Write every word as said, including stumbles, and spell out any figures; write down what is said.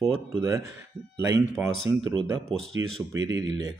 To the line passing through the posterior superior iliac.